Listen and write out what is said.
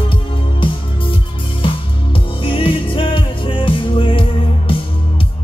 Feel your touch everywhere.